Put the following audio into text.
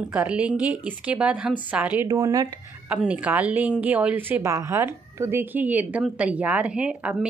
कर लेंगे। इसके बाद हम सारे डोनट अब निकाल लेंगे ऑयल से बाहर। तो देखिए ये एकदम तैयार है। अब मैं